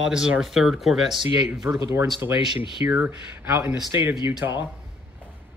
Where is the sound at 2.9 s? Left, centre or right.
Right.